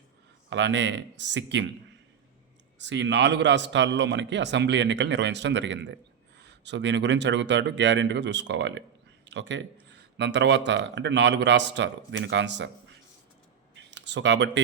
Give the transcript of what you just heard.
అలానే సిక్కిం. సో ఈ 4 రాష్ట్రాల్లో మనకి అసెంబ్లీ ఎన్నికలు నిర్వహించడం జరిగింది. సో దీని గురించి అడుగుతాడు, గ్యారెంటీగా చూసుకోవాలి. ఓకే, దాని తర్వాత అంటే 4 రాష్ట్రాలు దీనికి ఆన్సర్. సో కాబట్టి.